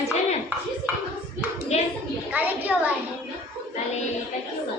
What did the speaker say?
છે ને કેમ? કાલે કયો વાર? કાલે કયો વાર?